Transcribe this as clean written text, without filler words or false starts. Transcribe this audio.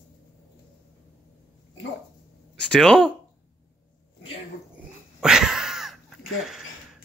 No. Still? Can't. Can't.